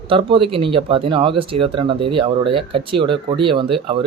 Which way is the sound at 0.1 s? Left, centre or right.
Right.